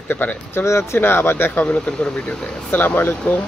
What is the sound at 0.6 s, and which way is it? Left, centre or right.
Speech, left.